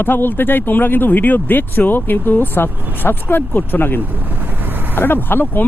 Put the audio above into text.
কথা বলতে চাই, তোমরা কিন্তু ভিডিও দেখছো কিন্তু সাবস্ক্রাইব করছো না কিন্তু। আর একটা ভালো।